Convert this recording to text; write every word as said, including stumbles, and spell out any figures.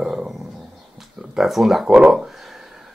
pe fund acolo.